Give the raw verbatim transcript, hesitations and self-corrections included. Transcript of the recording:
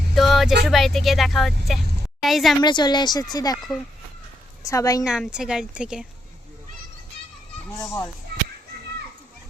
তো জেঠুর বাড়িতে গিয়ে দেখা হচ্ছে। গাইজ, আমরা চলে এসেছি, দেখো সবাই নামছে গাড়ি থেকে।